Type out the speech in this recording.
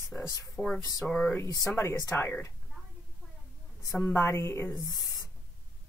This Four of Swords. Somebody is tired. Somebody is.